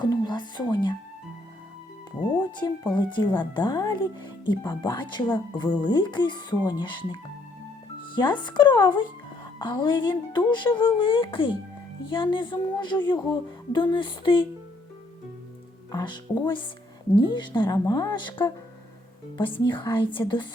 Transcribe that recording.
Зітхнула Соня. Потім полетіла далі і побачила великий соняшник. Яскравий, але він дуже великий. Я не зможу його донести. Аж ось ніжна ромашка посміхається до.